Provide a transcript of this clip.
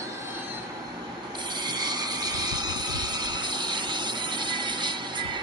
(no speech)